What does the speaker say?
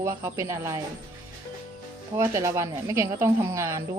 ว่าเขาเป็นอะไร เพราะว่าแต่ละวันเนี่ยแม่แกงก็ต้องทำงานด้วย